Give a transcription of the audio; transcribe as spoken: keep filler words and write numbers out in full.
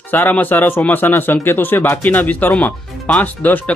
સારામાં સારા ચોમાસાના સંકેતો છે. બાકીના વિસ્તારોમાં પાંચ દસ ટકા.